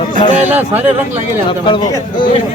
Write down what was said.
सगळ्याला सारे रंग लागेले आता.